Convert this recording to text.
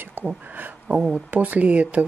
Вот. После этого